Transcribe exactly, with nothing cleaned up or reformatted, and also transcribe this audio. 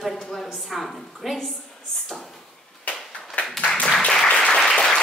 Repertuaru Sound and Grace Stop.